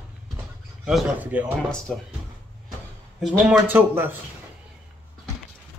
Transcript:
I was gonna forget all my stuff. There's one more tote left.